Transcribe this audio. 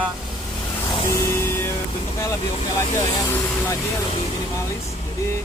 Bentuknya lebih oke lagi ya, lebih kecil lagi, lebih minimalis. Jadi